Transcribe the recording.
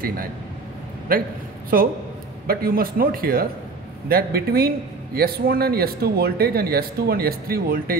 Right? So, but you must note here that between S1 and S2 voltage and S2 and S3 voltage